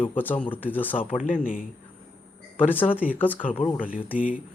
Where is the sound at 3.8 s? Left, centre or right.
Left.